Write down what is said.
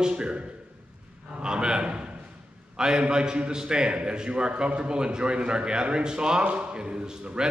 Spirit. Amen. I invite you to stand as you are comfortable and join in our gathering song. It is the Red.